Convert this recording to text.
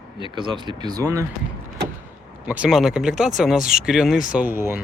Як казав, сліпі зони. Максимальна комплектація у нас шкіряний салон.